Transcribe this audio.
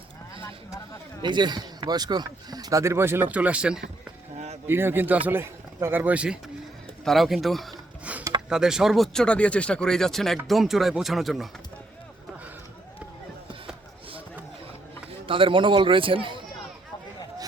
এই যে বয়স্ক দাদির বয়সী লোক চলে আসছেন, ইনিও কিন্তু আসলে দাদার বয়সী, তারাও কিন্তু তাদের সর্বোচ্চটা দিয়ে চেষ্টা করেই যাচ্ছেন একদম চূড়ায় পৌঁছানোর জন্য। তাদের মনোবল রয়েছেন।